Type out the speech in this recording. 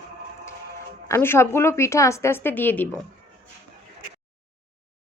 আমি সবগুলো পিঠা আস্তে আস্তে দিয়ে দিব।